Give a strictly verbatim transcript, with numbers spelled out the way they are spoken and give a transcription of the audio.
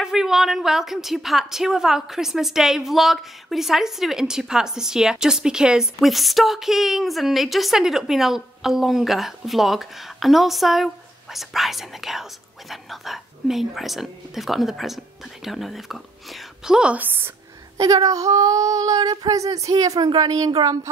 Everyone, and welcome to part two of our Christmas Day vlog. We decided to do it in two parts this year just because with stockings and it just ended up being a, a longer vlog, and also we're surprising the girls with another main present. They've got another present that they don't know they've got. Plus they got a whole load of presents here from Granny and Grandpa.